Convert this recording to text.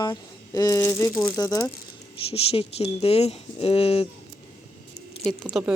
Ve burada da şu şekilde evet, bu da böyle.